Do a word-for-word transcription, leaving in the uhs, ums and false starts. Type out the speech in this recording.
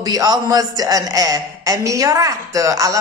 Be almost an E. È migliorato. Alla